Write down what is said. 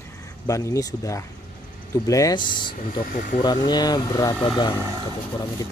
Ban ini sudah tubeless. Untuk ukurannya berapa bang? Untuk ukurannya kita